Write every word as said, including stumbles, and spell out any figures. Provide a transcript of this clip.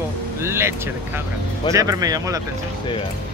Leche de cabra. Bueno, Siempre me llamó la atención. Sí, ¿verdad?